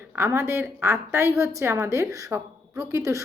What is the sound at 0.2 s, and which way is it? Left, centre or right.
A woman's voice, right.